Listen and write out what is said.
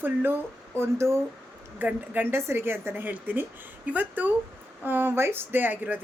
Full ಒಂದು ಗಂಡಸರಿಗೆ ಅಂತಲೇ ಹೇಳ್ತೀನಿ. ಇವತ್ತು ವೈಫ್ಸ್ ಡೇ ಆಗಿರೋದ್ರಿಂದ.